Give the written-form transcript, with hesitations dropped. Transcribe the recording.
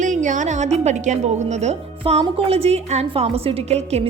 ഞാൻ ആദ്യം പഠിക്കാൻ പോകുന്നത് pharmacology and pharmaceutical.